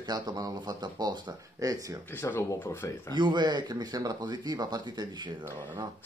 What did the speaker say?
Peccato, ma non l'ho fatto apposta. Ezio. Sei stato un buon profeta. Juve che mi sembra positiva, partita in discesa ora, no?